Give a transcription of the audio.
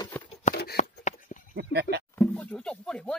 Koj tsuas coj kuv poj niam muab.